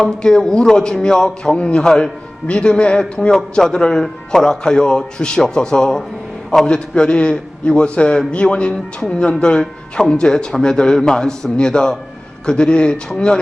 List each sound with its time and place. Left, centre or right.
0.0 s a man's voice: centre